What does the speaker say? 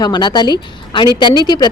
मनात आली आणि त्यांनी ती.